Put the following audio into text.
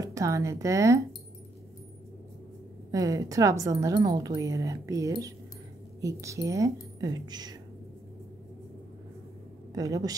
Tane de trabzanların olduğu yere 1, 2, 3. Böyle bu.